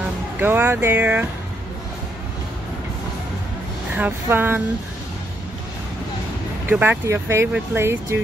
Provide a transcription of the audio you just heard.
Go out there, have fun, go back to your favorite place, do